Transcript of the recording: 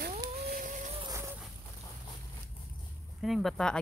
Kaning bata.